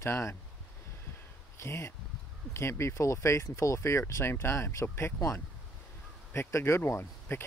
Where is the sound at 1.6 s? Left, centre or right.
Left.